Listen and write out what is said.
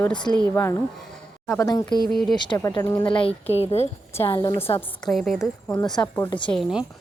ഒരു സ്ലീവാണ്. അപ്പോൾ നിങ്ങൾക്ക് ഈ വീഡിയോ ഇഷ്ടപ്പെട്ടിട്ടുണ്ടെങ്കിൽ ഒന്ന് ലൈക്ക് ചെയ്ത് ചാനലൊന്ന് സബ്സ്ക്രൈബ് ചെയ്ത് ഒന്ന് സപ്പോർട്ട് ചെയ്യണേ.